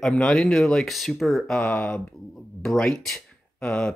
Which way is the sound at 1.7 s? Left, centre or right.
Centre.